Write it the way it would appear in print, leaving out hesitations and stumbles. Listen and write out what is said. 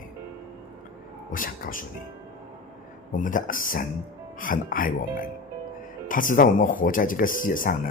我想告诉你，我们的神很爱我们，他知道我们活在这个世界上呢。